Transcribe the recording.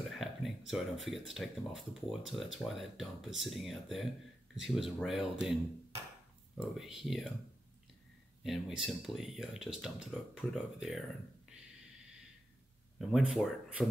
Happening, so I don't forget to take them off the board. So that's why that dump is sitting out there, because he was railed in over here, and we simply just dumped it up, put it over there, and went for it. From